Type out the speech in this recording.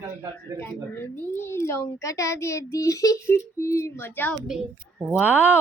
এটা নিয়ে নিই, এই লঙ্কাটা দিয়ে দিই, মজা হবে। ওয়াও।